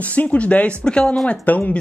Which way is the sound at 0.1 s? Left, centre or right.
Left.